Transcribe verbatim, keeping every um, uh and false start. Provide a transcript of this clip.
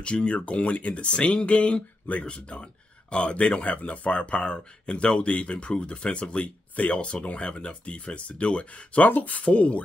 Junior going in the same game, Lakers are done. Uh, they don't have enough firepower, and though they've improved defensively, they also don't have enough defense to do it. So I look forward.